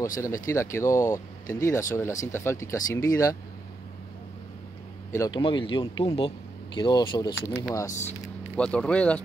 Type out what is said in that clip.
De ser embestida quedó tendida sobre la cinta asfáltica sin vida. El automóvil dio un tumbo, quedó sobre sus mismas cuatro ruedas.